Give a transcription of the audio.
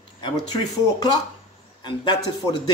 About 3, 4 o'clock, and that's it for the day.